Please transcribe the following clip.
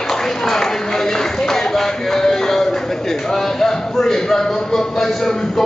Keep clapping, yes, get back, yeah, there you go. Thank you. Yeah, brilliant. Right, well, ladies and gentlemen, we've got.